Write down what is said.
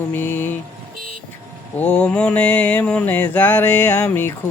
তুমি। ও মনে মনে যারে আমি।